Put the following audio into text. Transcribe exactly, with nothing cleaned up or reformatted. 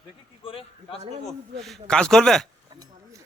কাজ করবে।